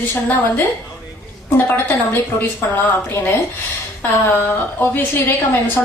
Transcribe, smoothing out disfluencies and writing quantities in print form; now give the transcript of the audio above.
Decision தான் வந்து இந்த படத்தை நம்மளே ப்ரொடியூஸ் பண்ணலாம் அப்படின்னு. Obviously Rekha ma'am.